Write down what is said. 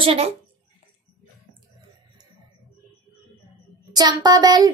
है। चंपाबेल